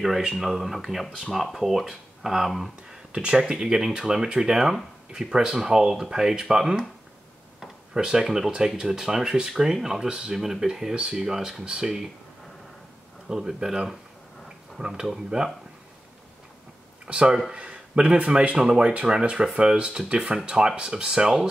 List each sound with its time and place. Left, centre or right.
0.3 s speech: centre
3.1 s speech: right
13.3 s speech: centre
17.0 s speech: centre
18.7 s speech: centre